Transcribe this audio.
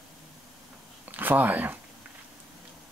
Five.